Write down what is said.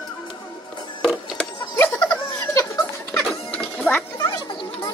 Abo ah.